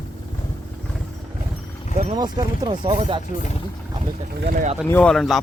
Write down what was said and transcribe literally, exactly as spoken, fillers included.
तर नमस्कार मित्रांनो, स्वागत आहे आजच्या व्हिडिओमध्ये. आपल्या ट्रॅक्टर गेलाय आता न्यू हॉलंडला.